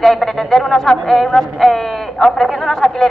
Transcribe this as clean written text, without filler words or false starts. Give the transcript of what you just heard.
De pretender ofreciendo unos alquileres.